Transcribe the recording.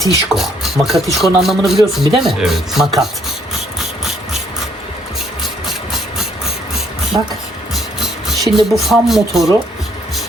Makatişko. Makatişko'nun anlamını biliyorsun bir değil mi? Evet. Makat. Bak. Şimdi bu fan motoru.